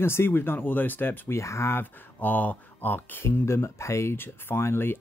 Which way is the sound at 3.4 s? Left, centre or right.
Left.